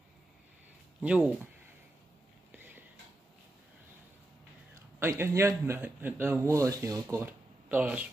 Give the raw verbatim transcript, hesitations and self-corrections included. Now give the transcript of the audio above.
Juu. Aika jännä, että tämä vuosi on kohta taas.